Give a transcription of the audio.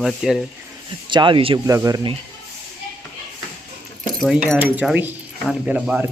અત્યારે ચાવી છે ઉપલા ઘરની, તો અહીંયા રહી ચાવી. આને પેલા બહાર.